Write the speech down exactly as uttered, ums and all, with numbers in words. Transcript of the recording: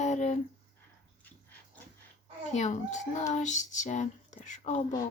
piętnaście, też obok.